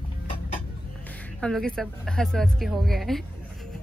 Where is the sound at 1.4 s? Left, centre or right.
Centre.